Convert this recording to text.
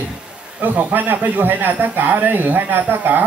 เขาขั้นน่ะไปอยู่ไฮ่นาตะกาได้ หือไฮ่นาตะกา